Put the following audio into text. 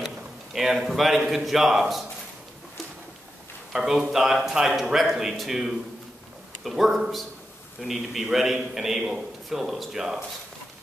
And providing good jobs are both tied directly to the workers who need to be ready and able to fill those jobs.